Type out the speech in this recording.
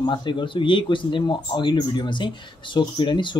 मात्रै गर्छु। यही क्वेसन चाहिँ म अघिल्लो भिडियोमा चाहिँ शोक पीडा नि।